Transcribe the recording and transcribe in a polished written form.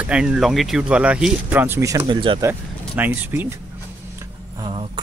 And longitude वाला ही transmission मिल जाता है, 9 स्पीड।